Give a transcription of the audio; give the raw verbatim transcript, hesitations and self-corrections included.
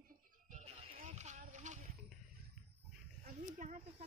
अभी जहाँ पे।